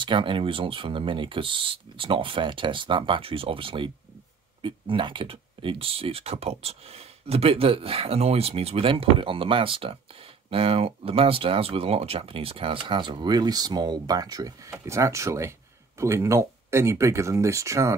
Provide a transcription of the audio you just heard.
Discount any results from the Mini because it's not a fair test. That battery is obviously knackered. It's kaput. The bit that annoys me is we then put it on the Mazda. Now, the Mazda, as with a lot of Japanese cars, has a really small battery. It's actually probably not any bigger than this charger.